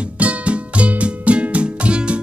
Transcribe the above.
(no speech)